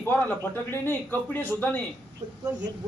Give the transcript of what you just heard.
पोराला फटकडे नाही, कपडे सुद्धा नाही. पण तो हे.